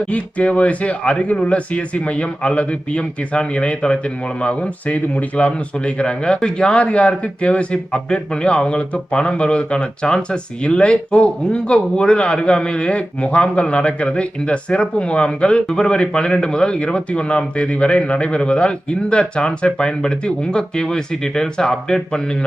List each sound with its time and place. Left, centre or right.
0.0 s speech: left